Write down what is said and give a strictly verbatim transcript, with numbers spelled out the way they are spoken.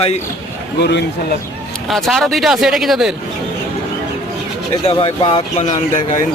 ভাই গরু ইনশাল্লাহ। আচ্ছা, আরো দুইটা আছে, এটা কি তাদের? এটা ভাই পাঁচ মানে দেখাই।